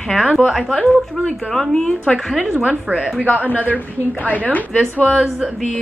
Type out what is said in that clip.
pants, but I thought it looked really good on me, so I kind of just went for it. We got another pink item. This was the